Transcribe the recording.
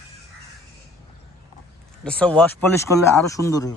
এটা সব wash polish করলে আরো সুন্দর হবে।